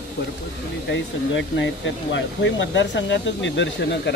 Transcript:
Purposefully काही संघटना आहेत, त्यात वाळपई मतदारसंघातच निदर्शनं करा.